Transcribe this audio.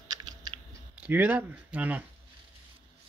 You hear that? I don't know.